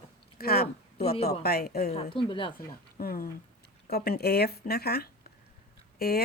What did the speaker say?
ข้ามตัวต่อไป เออ ขาดทุนไปแล้วสละ ก็เป็น F นะคะ F.